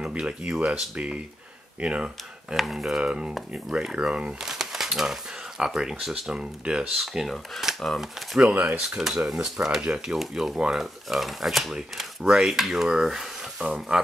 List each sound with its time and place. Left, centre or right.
0.0 s speech: centre
2.5 s speech: centre
6.3 s speech: centre
7.0 s speech: centre
8.4 s speech: right
8.8 s speech: centre
13.6 s speech: right